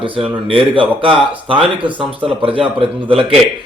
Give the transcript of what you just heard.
నేరుగా ఒక స్థానిక సంస్థల ప్రజాప్రతినిధులకే.